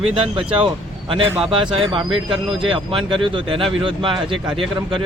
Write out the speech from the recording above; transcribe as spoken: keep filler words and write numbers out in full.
સંવિધાન બચાવો અને બાબા સાહેબ આંબેડકરનું જે અપમાન કર્યું હતું તેના વિરોધમાં આજે કાર્યક્રમ કર્યો.